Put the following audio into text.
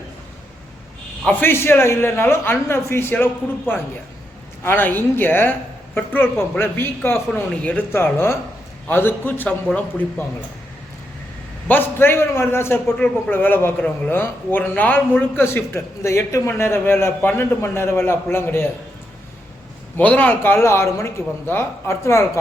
அஃபீஷியலாக இல்லைனாலும் அன்அஃபீஷியலாக கொடுப்பாங்க. ஆனால் இங்கே பெட்ரோல் பம்பில் வீக் ஆஃப்னு ஒன்று எடுத்தாலும் அதுக்கும் சம்பளம் பிடிப்பாங்களாம். பஸ் டிரைவர் மாதிரி தான் சார் பெட்ரோல் பம்பில் வேலை பார்க்குறவங்களும். ஒரு நாள் முழுக்க ஷிஃப்ட்டு, இந்த 8 மணி நேரம் வேலை, 12 மணி நேரம் வேலை அப்படிலாம் கிடையாது. முதல் நாள் காலைல 6 மணிக்கு வந்தால் அடுத்த நாள்.